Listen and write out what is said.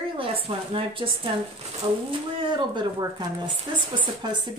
Very last one, and I've just done a little bit of work on this. This was supposed to